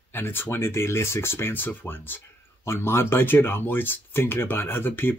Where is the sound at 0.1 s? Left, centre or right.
Left.